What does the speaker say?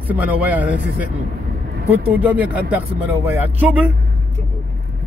Man over here and see something. Put two Jamaican taxi man over here. Trouble. Trouble.